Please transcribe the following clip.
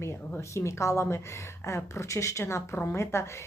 хімікалами прочищена, промита.